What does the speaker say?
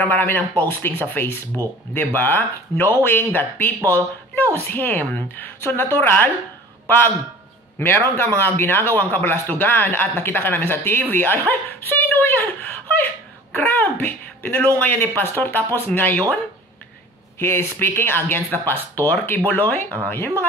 Marami ng posting sa Facebook, 'di ba? Knowing that people knows him. So natural, pag meron kang mga ginagawang kabalastugan at nakita ka namin sa TV, ay, sino yan? Ay, grabe. Tinulungan yan ni Pastor. Tapos ngayon, he is speaking against the Pastor Quiboloy. Yung mga